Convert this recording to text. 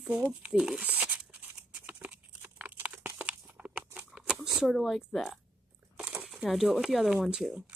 Fold these. Sort of like that. Now do it with the other one too.